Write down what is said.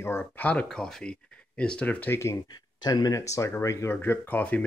Or a pot of coffee instead of taking 10 minutes like a regular drip coffee.